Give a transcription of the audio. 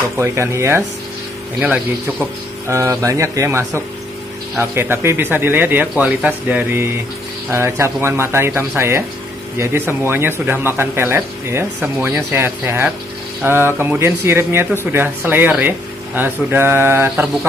Toko ikan hias ini lagi cukup banyak ya masuk. Oke, tapi bisa dilihat ya kualitas dari capungan mata hitam saya. Jadi semuanya sudah makan pelet ya, semuanya sehat-sehat. Kemudian siripnya itu sudah slayer ya, sudah terbuka.